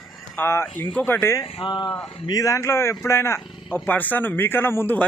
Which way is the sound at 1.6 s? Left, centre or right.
Left.